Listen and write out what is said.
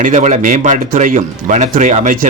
மனிதவள மேம்பாட்டுத்துறையும் வனத்துறை அமைச்சர்.